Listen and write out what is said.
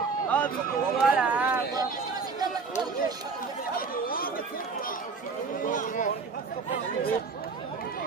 Olha a água.